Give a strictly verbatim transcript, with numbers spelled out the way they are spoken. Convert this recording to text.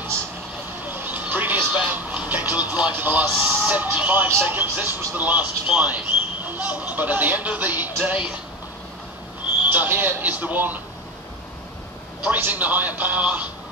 Previous bout came to life in the last seventy-five seconds. This was the last five. But at the end of the day, Tahir is the one praising the higher power.